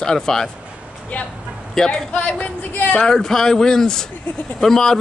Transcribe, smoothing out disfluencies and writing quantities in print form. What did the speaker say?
Out of 5. Yep. Yep. Fired Pie wins again. Fired Pie wins. But Maud